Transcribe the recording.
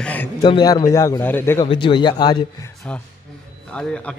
तुम यार मजाक उड़ा रहे। देखो बिज्जू भैया आज, हाँ। आज।